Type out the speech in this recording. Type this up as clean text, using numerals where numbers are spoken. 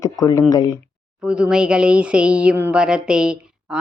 கொள்ளுங்கள். புதுமைகளை செய்யும் வரத்தை.